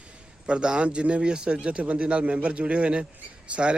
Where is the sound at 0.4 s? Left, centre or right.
Centre.